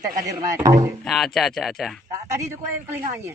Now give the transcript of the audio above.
Kaji rena kaji. Acha, acha, acha. Kaji joko kalinga iye.